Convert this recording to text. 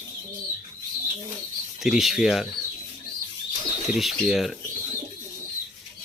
30 pair, 30 pair.